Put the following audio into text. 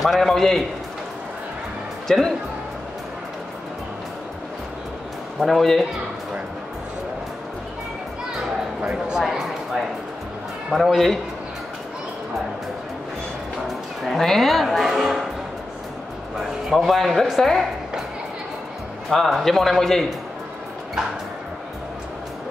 Màu này là màu gì? Chín. Màu này màu gì? Màu này màu gì? Nè. Màu vàng rất sáng. À, vậy màu này màu gì?